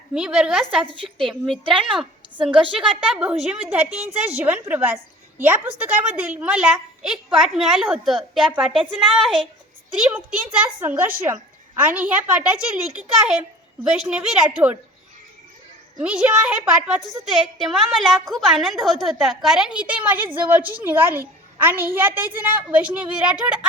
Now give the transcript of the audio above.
मी वर्गात सातवीत शिकते. मित्रांनो, संघर्षगाथा बहुजन विद्यार्थिनींचा जीवन प्रवास या पुस्तकामधील मला एक पाठ मिळालं होतं. त्या पाठाचं नाव आहे स्त्री मुक्तींचा संघर्ष आणि ह्या पाठाची लेखिका आहे वैष्णवी राठोड. मी जेव्हा हे पाठ वाचत होते तेव्हा मला खूप आनंद होत होता, कारण ही ताई माझ्या जवळचीच निघाली आणि ह्या ताईचं नाव वैष्णवी राठोड.